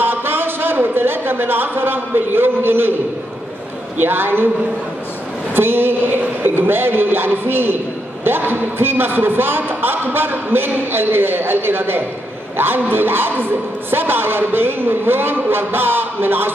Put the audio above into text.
14.3 مليون جنيه. يعني في إجمالي، يعني في دخل، في مصروفات أكبر من الإيرادات. عندي العجز 47 مليون و4 من.